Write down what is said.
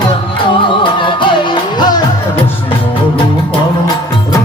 ગમતું નથી. રસિયો રૂપાળો.